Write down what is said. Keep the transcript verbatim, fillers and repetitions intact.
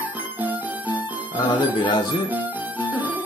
Αλλά δεν πειράζει.